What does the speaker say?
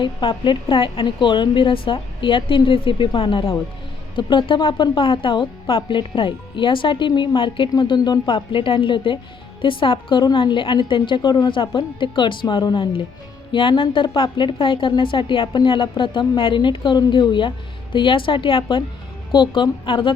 पापलेट फ्राय आणि कोळंबी रस्सा या तीन रेसिपी पाहणार आहोत. तर प्रथम आपण पाहत आहोत पापलेट फ्राय. यासाठी मी मार्केटमधून दोन पापलेट आणले होते, ते साफ करून आणले आणि त्यांच्याकडूनच आपण ते कट्स मारून आणले. यानंतर पापलेट फ्राय करण्यासाठी आपण याला प्रथम मॅरिनेट करून घेऊया. तर यासाठी आपण कोकम अर्धा